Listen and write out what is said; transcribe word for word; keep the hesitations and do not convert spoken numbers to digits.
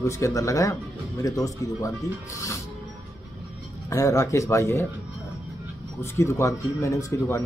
उसके अंदर लगाया। मेरे दोस्त की दुकान थी, राकेश भाई है, उसकी दुकान थी, मैंने उसकी दुकान।